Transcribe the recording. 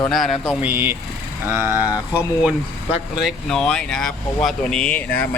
หน้านั้นต้องมี ข้อมูลสักเล็กน้อยนะครับ เพราะว่าตัวนี้นะ